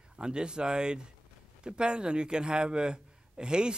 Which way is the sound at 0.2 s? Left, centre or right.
Right.